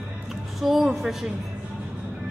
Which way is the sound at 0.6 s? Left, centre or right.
Centre.